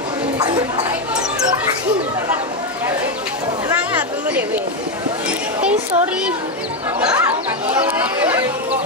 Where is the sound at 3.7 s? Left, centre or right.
Centre.